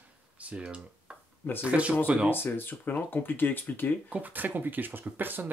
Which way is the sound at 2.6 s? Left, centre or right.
Left.